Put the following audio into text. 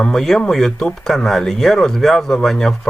На моєму YouTube каналі є розв'язування.